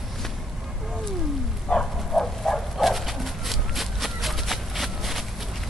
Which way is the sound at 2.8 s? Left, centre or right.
Centre.